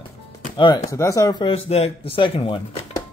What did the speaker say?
Alright, so that's our first deck. The second one.